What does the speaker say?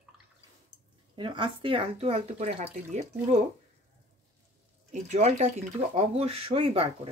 এরকম আস্তে আলতু আলতু করে হাতে দিয়ে পুরো এই জলটা কিন্তু অবশ্যই বার করে।